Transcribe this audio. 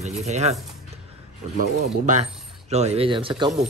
Là như thế ha. Một mẫu 43. Rồi bây giờ em sẽ cấu một.